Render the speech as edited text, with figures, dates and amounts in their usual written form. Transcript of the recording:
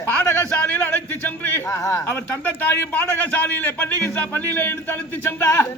பாடகசாலையில் அழைத்து சென்று அவர் தந்த தாயும் பாடகசாலையிலே பள்ளியிலே எடுத்து அழைத்து சென்றார்.